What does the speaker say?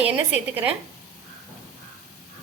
எண்ணெய் சேர்த்துக்கிறேன்.